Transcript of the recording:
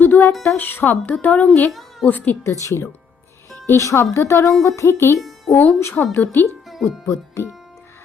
শুধু একটা শব্দ তরঙ্গের অস্তিত্ব ছিল। এই শব্দ তরঙ্গ থেকেই ওম শব্দটির উৎপত্তি।